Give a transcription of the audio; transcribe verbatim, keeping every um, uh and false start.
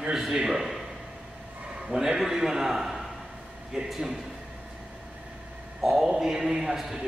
Here's zero. Whenever you and I get tempted, all the enemy has to do